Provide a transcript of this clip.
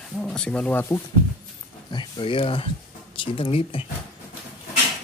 Shimano Altus này, với 9 thằng lip này.